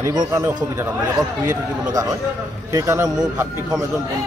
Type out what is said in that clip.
আনিবৰ কাৰণে অসুবিধা, তাৰমানে অকল শুইয়ে থাকিব লগা হয়। সেইকাৰণে মোৰ ভাতৃসম এজন বন্ধু।